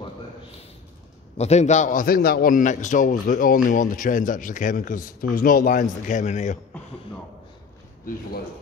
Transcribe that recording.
Like this. I think that one next door was the only one the trains actually came in, because there was no lines that came in here. No. These were like.